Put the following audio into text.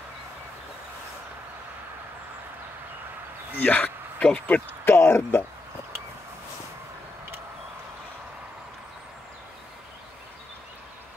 Яка петарда!